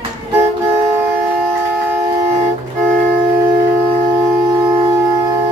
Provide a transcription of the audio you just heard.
(no speech)